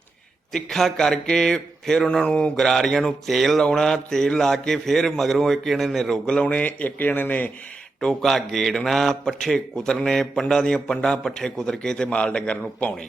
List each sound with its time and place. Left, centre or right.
0.5 s a man's voice: centre
2.2 s mantra: centre
2.6 s a man's voice: centre
3.2 s mantra: centre
3.7 s a man's voice: centre
6.2 s a man's voice: centre
6.5 s speech: left
8.2 s a man's voice: centre; by 12.9 s left